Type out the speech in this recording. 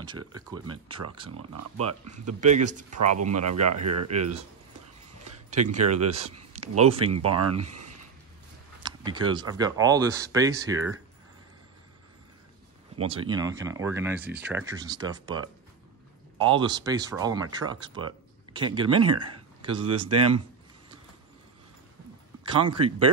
Bunch of equipment, trucks and whatnot. But the biggest problem that I've got here is taking care of this loafing barn, because I've got all this space here. Once I, you know, kind of organize these tractors and stuff, but all the space for all of my trucks, but I can't get them in here because of this damn concrete barrier.